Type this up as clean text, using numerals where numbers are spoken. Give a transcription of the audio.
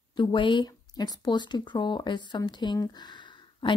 The way it's supposed to grow is something I